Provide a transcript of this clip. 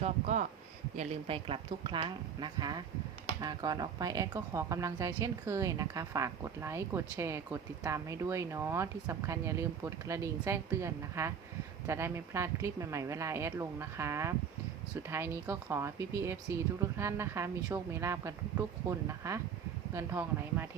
ชอบก็อย่าลืมไปกลับทุกครั้งนะคะ ก่อนออกไปแอดก็ขอกำลังใจเช่นเคยนะคะ ฝากกดไลค์กดแชร์ กดติดตามให้ด้วยเนาะที่สำคัญอย่าลืมกดกระดิ่งแจ้งเตือนนะคะ จะได้ไม่พลาดคลิปใหม่ๆเวลาแอดลงนะคะ สุดท้ายนี้ก็ขอให้พี่ๆ FC ทุกๆท่านนะคะ มีโชคมีลาภกันทุกๆคนนะคะ เงินทองไหลมาเท